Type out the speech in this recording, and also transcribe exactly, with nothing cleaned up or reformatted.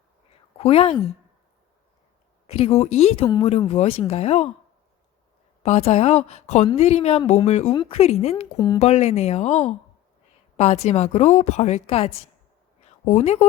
고양이. 그리고 이 동물은 무엇인가요? 맞아요. 건드리면 몸을 웅크리는 공벌레네요. 마지막으로 벌까지. 어느